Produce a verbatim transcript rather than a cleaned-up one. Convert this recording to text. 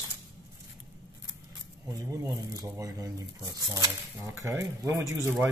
Well, you wouldn't want to use a white onion for a salad. Okay. When would you use a white